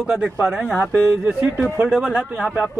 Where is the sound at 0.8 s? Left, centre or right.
Right.